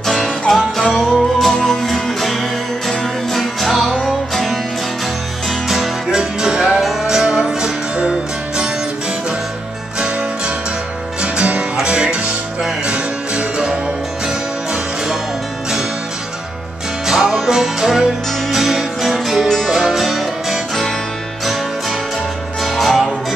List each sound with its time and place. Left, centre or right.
0.0 s music: centre
3.3 s music: centre
5.7 s music: centre
6.1 s music: centre
6.8 s music: centre
7.1 s music: centre
11.1 s music: right
17.0 s music: centre
22.6 s music: centre